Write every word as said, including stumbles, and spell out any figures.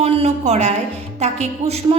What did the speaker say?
করায় তাকে কুষ্মাণ্ড।